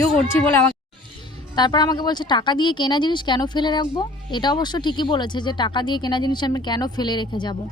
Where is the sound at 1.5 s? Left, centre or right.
Centre.